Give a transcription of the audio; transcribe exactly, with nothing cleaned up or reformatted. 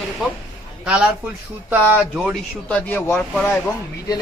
এরকম কালারফুল সুতা, জরি সুতা দিয়ে ওয়ার্ক করা এবং মিডলে।